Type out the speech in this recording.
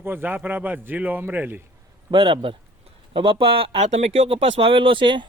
જાફરાબાદ, જિલ્લો અમરેલી. બરાબર. હવે બાપા, આ તમે કયો કપાસ વાવેલો છે?